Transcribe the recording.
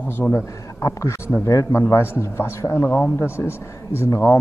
So eine abgeschlossene Welt, man weiß nicht, was für ein Raum das ist. Ist ein Raum,